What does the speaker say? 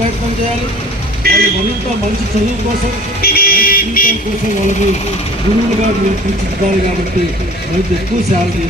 ప్రయత్నం చేయాలి. వాళ్ళు మరింత మంచి చదువు కోసం, మంచి జీవితం కోసం వాళ్ళని గురువులుగా మీరు తీర్చిదిద్దాలి. కాబట్టి మరింత ఎక్కువ శాలరీ.